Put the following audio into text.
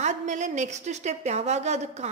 ಆದಮೇಲೆ next step ಯಾವಾಗ ಅದು.